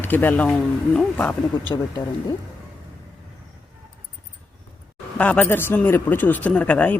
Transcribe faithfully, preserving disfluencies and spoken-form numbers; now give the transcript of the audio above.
బెల్లం పాపని కూర్చోబెట్టారండి. బాబా దర్శనం మీరు ఎప్పుడు చూస్తున్నారు కదా.